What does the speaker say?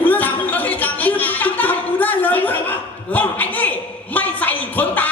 จำได้ไง จำกูได้เลย เพราะไอ้นี่ไม่ใส่ขนตา